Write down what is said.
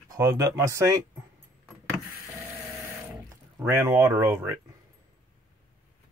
Plugged up my sink, ran water over it.